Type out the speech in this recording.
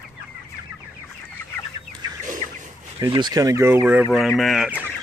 They just kind of go wherever I'm at.